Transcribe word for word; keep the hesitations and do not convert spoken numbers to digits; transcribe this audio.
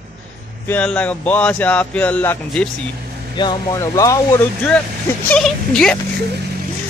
Feeling like a boss, yeah, I feel like I'm gypsy. Yeah, I'm on a roll with a drip. Drip.